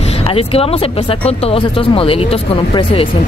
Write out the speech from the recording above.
Así es que vamos a empezar con todos estos modelitos con un precio de